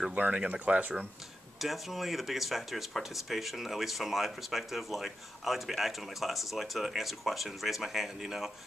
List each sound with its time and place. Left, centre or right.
0.1 s speech: right
1.6 s speech: centre